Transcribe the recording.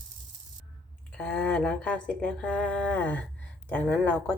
ค่ะล้างข้าวเสร็จแล้วค่ะ จากนั้นเราก็